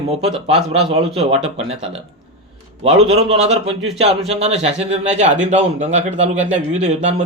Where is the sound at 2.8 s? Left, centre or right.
Right.